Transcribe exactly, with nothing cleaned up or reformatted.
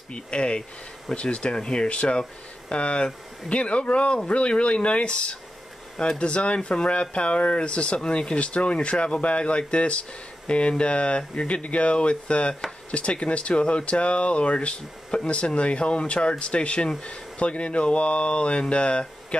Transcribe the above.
B A, which is down here. So uh, again, overall, really, really nice uh, design from RAVPower. This is something that you can just throw in your travel bag like this, and uh, you're good to go with uh, just taking this to a hotel or just putting this in the home charge station, plug it into a wall, and uh, got